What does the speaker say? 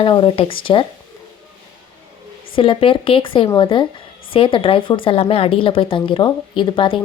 ஒரு டெக்ஸ்சர். சில பேர் கேக் செய்யும்போது சேர்த்த ட்ரை ஃப்ரூட்ஸ் எல்லாமே அடியில் போய் தங்கிரும். இது பார்த்திங்கன்னா.